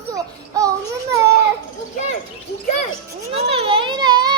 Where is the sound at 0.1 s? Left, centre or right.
Centre.